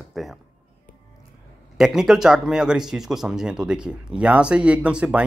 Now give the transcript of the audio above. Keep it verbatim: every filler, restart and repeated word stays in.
सकते हैं। Technical chart में अगर इस चीज़ को समझें तो देखिए यहाँ से ये एकदम से बाइंग।